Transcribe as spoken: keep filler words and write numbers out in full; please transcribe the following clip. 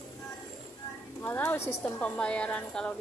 Nggak tahu sistem pembayaran kalau di.